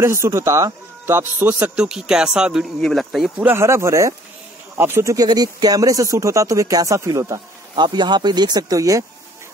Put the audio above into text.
से शूट होता तो आप सोच सकते हो कि कैसा ये लगता है। ये पूरा हरा भरा है। आप सोचो कि अगर ये कैमरे से शूट होता तो ये कैसा फील होता। आप यहाँ पे देख सकते हो ये।